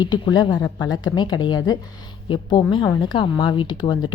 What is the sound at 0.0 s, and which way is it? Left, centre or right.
Speech, centre.